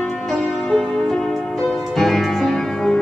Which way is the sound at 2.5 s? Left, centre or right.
Centre.